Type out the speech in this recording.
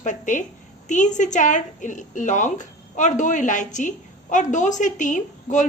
पत्ते, 3 से 4 लौंग और 2 इलायची और 2 से 3 गोल।